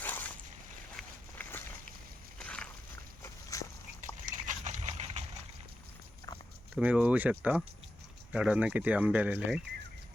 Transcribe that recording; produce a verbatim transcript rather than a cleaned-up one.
तुम्ही बघू शकता झाडांना किती आंबे आलेले आहे.